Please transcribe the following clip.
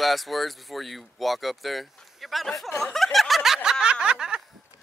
Last words before you walk up there? You're about to fall.